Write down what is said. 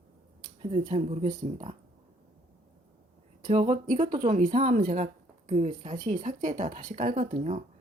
하여튼 잘 모르겠습니다. 이것도 좀 이상하면 제가 다시 삭제했다가 다시 깔거든요.